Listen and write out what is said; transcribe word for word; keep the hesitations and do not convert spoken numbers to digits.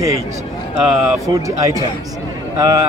Uh, food items. Uh,